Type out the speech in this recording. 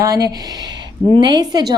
Yani neyse.